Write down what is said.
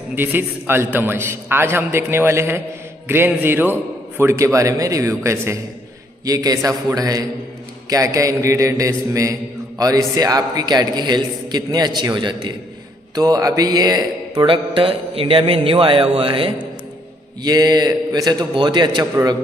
This is Altamash. आज हम देखने वाले हैं grain zero food के बारे में रिव्यू कैसे है, ये कैसा फूड है, क्या क्या इंग्रेडिएंट है इसमें और इससे आपकी कैट की हेल्थ कितनी अच्छी हो जाती है। तो अभी ये प्रोडक्ट इंडिया में न्यू आया हुआ है। ये वैसे तो बहुत ही अच्छा प्रोडक्ट।